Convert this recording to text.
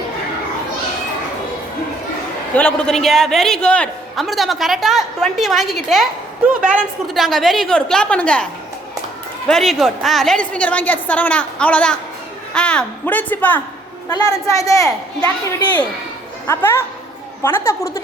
எவ்வளோ கொடுக்குறீங்க? Very good அமிர்தாமா, கரெக்டாக 20 வாங்கிக்கிட்டு 2 பேலன்ஸ் கொடுத்துட்டாங்க. Very good, clap பண்ணுங்க. Very good. Ladies finger வாங்கியாச்சு சரவணா, அவ்வளோதான். முடிஞ்சுப்பா. நல்லா இருந்துச்சா இது, இந்த ஆக்டிவிட்டி? அப்போ பணத்தை கொடுத்துட்டு.